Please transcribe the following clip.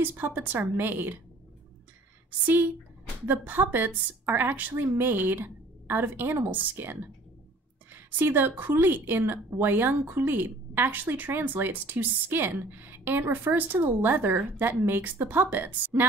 These puppets are made. See, the puppets are actually made out of animal skin. See, the kulit in wayang kulit actually translates to skin and refers to the leather that makes the puppets. Now,